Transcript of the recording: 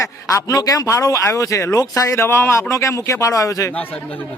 આપનો કેમ ફાળો આવ્યો છે? લોકશાહી દબાવવામાં આપનો કેમ મુખ્ય ફાળો આવ્યો છે? ના સાહેબ, નથી.